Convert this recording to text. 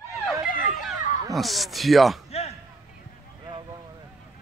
Ostia.